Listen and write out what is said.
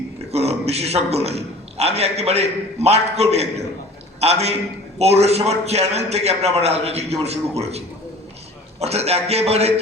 কোনো বিশেষজ্ঞ নই, আমি একেবারে মাঠকর্মী একজন। আমি পৌরসভার চেয়ারম্যান থেকে আপনার আমার রাজনৈতিক জীবন শুরু করেছি, অর্থাৎ একেবারে।